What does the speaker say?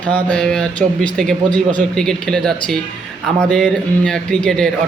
অর্থাৎ 24 থেকে 25 বছর ক্রিকেট খেলে যাচ্ছি। আমাদের ক্রিকেটের।